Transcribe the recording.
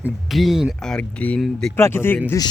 Green আর green দেখতে পাবেন। প্রাকৃতিক দৃশ্য।